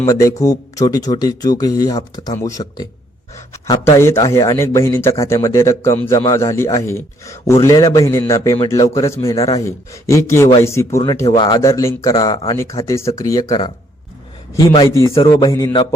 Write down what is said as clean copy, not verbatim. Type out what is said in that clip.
मध्ये खूप छोटी छोटी चूक ही हप्ता थांबवू शकते. हप्ता येत आहे. अनेक बहिणींच्या खात्यामध्ये रक्कम जमा झाली आहे. उरलेल्या बहिणींना पेमेंट लवकरच मिळणार आहे. eKYC पूर्ण ठेवा, आधार लिंक करा आणि खाते सक्रिय करा. ही माहिती सर्व बहिणींना.